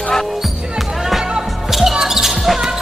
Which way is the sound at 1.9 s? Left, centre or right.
Centre.